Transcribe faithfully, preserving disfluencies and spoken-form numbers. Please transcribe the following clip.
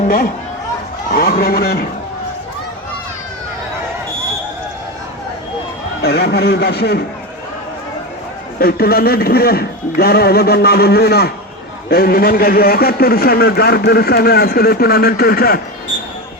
আক্রমণে রেফারির বাসে। এই টুর্নামেন্ট ঘিরে যার অবদান না বললেই না, এই লুমান গাজী অকাত পরিশ্রমে, যার পরিশ্রমে আজকের এই টুর্নামেন্ট চলছে।